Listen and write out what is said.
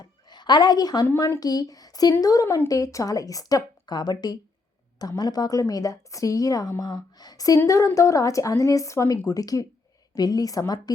అలాగే హనుమాన్కి సింధూరం అంటే చాలా ఇష్టం కాబట్టి తమలపాకుల మీద శ్రీరామ సింధూరంతో రాచి ఆంజనేయ స్వామి గుడికి వెళ్ళి.